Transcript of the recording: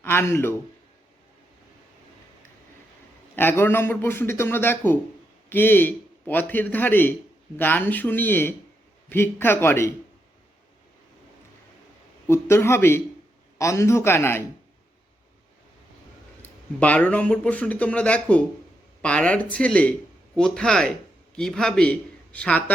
আনলো। 11 নম্বর প্রশ্নটি তোমরা দেখো, কে পথের ধারে গান শুনিয়ে ভিক্ষা করে? উত্তর হবে অন্ধকানাই। 12 নম্বর প্রশ্নটি তোমরা দেখো, পাড়ার ছেলে কোথায় কিভাবে সাঁতার